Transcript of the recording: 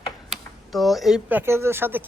তো এই প্যাকেজের সাথে।